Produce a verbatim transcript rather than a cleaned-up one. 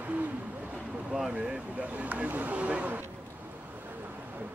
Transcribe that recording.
But blimey, it, that, it, it was.